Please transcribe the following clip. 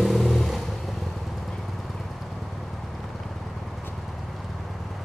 (no speech)